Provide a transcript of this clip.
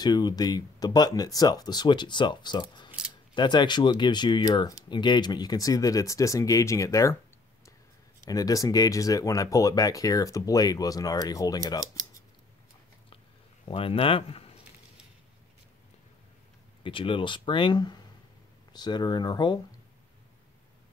To the button itself, the switch itself. So that's actually what gives you your engagement. You can see that it's disengaging it there, and it disengages it when I pull it back here if the blade wasn't already holding it up. Line that. Get your little spring, set her in her hole.